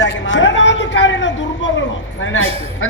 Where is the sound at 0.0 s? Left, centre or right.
Left.